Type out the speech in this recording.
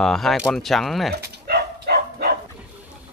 Hai con trắng này.